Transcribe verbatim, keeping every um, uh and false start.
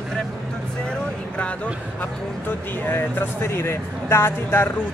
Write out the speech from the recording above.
tre punto zero in grado appunto di eh, trasferire dati dal router.